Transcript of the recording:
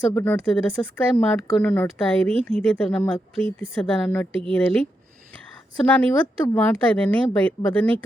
ಒಬ್ಬರು ನೋಡ್ತಾ ಇದ್ದೀರಾ, ಸಬ್ಸ್ಕ್ರೈಬ್ ಮಾಡಿಕೊಂಡು ನೋಡ್ತಾ ಇರಿ. ಇದೇ ಥರ ನಮ್ಮ ಪ್ರೀತಿ ಸದಾ ನನ್ನೊಟ್ಟಿಗೆ ಇರಲಿ. ಸೊ ನಾನು ಇವತ್ತು ಮಾಡ್ತಾ ಇದ್ದೇನೆ ಬದನೆಕಾಯಿ.